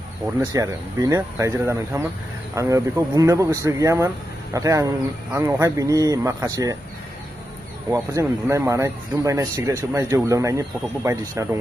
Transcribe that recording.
हरनोसै आरो। बेनो रायजो राजा नोंथांमोन, आङो बेखौ बुंनोबो गोसो गैयामोन, नाथाय आंनावहाय बेनि माखासे हौवाफोरजों उन्दुनाय मानाय, खुदुमबायनाय, सिगारेट सोबनाय, जौ लोंनायनि फट'बो बायदिसिना दङ।